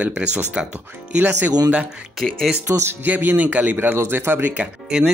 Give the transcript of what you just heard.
del presostato. Y la segunda, que estos ya vienen calibrados de fábrica. En